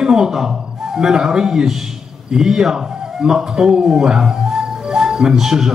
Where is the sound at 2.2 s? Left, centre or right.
Centre.